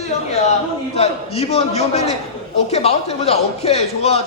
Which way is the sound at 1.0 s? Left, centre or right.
Left.